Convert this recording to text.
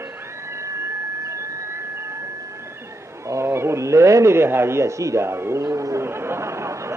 အော်ဟိုလဲနေတဲ့ဟာကြီးကရှိတာကို။